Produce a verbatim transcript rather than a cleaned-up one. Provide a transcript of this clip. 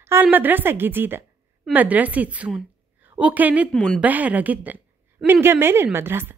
على المدرسة الجديدة، مدرسة سون، وكانت منبهرة جدا من جمال المدرسة.